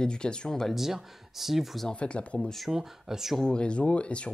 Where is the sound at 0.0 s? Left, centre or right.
Left.